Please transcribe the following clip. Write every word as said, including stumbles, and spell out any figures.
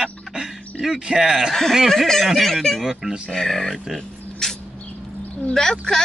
You can't. You don't even do it from the side out like that. That's